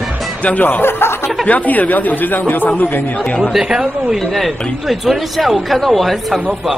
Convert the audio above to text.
这样就好了，不要剃了，不要剃，我就这样留长度给你。我等一下录影哎。对，昨天下午看到我还是长头发。